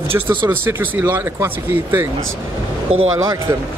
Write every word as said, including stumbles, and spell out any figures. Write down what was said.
Just the sort of citrusy, light, aquatic-y things, although I like them.